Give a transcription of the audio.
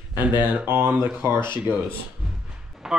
And then on the car she goes.